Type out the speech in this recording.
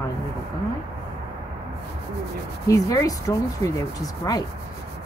Little guy. He's very strong through there, which is great.